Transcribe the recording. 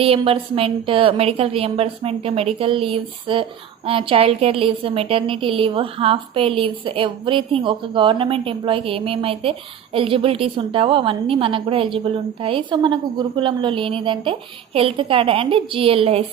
Reimbursement, medical reimbursement, medical leaves, child care leaves, maternity leave, half pay leaves, everything. ఒక government ఎంప్లాయీకి ఏమేమైతే eligibilities ఉంటావో అవన్నీ మనకు కూడా eligible ఉంటాయి. సో మనకు గురుకులంలో లేనిదంటే health card and GLIC.